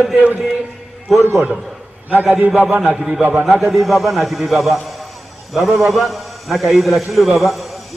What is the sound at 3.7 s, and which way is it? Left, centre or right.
A man's voice, centre.